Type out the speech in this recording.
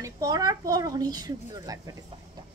মানে পরার পর অনেক সুন্দর লাগবে ডিজাইনটা।